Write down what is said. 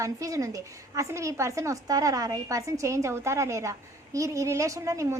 Confusion ఉంది. అసలు ఈ పర్సన్ వస్తారా రారా, ఈ పర్సన్ చేంజ్ అవుతారా లేదా, ఈ రిలేషన్లో నేను.